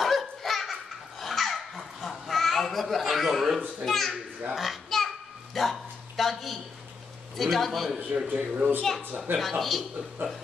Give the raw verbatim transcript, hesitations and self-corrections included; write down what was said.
I know real estate is that one. Doggy. Say doggy. Really funny to sure take real estate sign. Doggy.